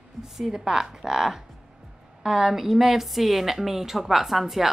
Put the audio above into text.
You can see the back there. You may have seen me talk about Sancia